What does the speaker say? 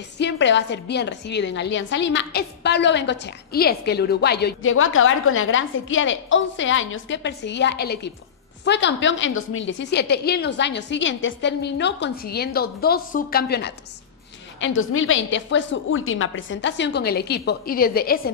Siempre va a ser bien recibido en Alianza Lima es Pablo Bengochea. Y es que el uruguayo llegó a acabar con la gran sequía de 11 años que perseguía el equipo. Fue campeón en 2017 y en los años siguientes terminó consiguiendo 2 subcampeonatos. En 2020 fue su última presentación con el equipo y desde ese